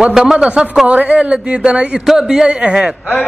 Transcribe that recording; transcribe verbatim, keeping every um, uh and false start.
Waddamada safka hore ee la diidanay Etoobiyay ahayd.